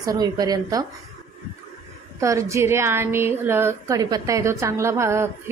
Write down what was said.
होईपर्यंत. तर जिरे आणि कढीपत्ता आहे तो चांगला.